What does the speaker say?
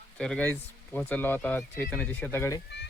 तर गाईज, पोहोचलो आता चैतन्याच्या शेताकडे.